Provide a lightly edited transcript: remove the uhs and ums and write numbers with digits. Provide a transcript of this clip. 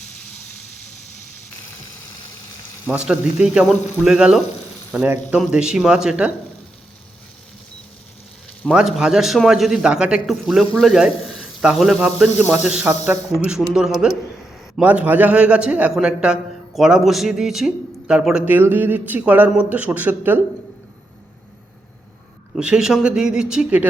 মাছটা দিতেই কেমন ফুলে গেল, মানে একদম দেশি মাছ এটা। মাছ ভাজার সময় যদি ডাকাটা একটু ফুলে ফুলে যায় তাহলে ভাববেন যে মাছের স্বাদটা খুবই সুন্দর হবে। মাছ ভাজা হয়ে গেছে, এখন একটা কড়া বসিয়ে দিয়েছি, তারপরে তেল দিয়ে দিচ্ছি কড়ার মধ্যে সর্ষের তেল, সেই সঙ্গে দিয়ে দিচ্ছি কেটে।